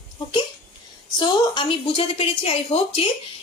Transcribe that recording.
ওকে, so আমি বুঝাতে পেরেছি I hope যে।